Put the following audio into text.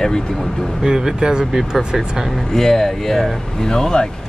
Everything we're doing. It has to be perfect timing. Yeah. You know, like.